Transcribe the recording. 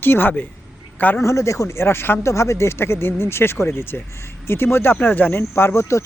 কিভাবে? কারণ হলো দেখুন, এরা শান্তভাবে দেশটাকে দিন দিন শেষ করে দিচ্ছে। ইতিমধ্যে আপনারা জানেন পার্বত্য।